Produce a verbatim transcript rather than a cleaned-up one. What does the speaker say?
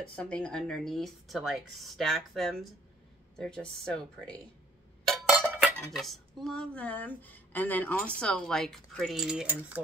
Put something underneath to like stack them. They're just so pretty. I just love them. And then also like pretty and floral.